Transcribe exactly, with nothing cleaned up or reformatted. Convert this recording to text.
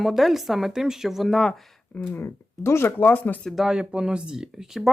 Модель саме тим, що вона дуже класно сідає по нозі. Хіба